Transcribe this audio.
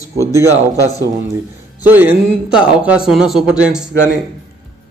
కొద్దిగా అవకాశం ఉంది. సో ఎంత అవకాశం ఉన్నా సూపర్ జైంట్స్ కానీ.